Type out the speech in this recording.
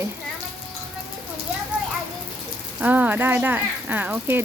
นะมันมีฝุ่นเยอะก็เลยเอานี่ เออได้ได้โอเค